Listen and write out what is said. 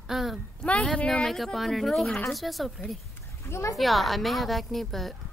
I have no makeup on or anything, and I just feel so pretty. Yeah, I may have acne, but.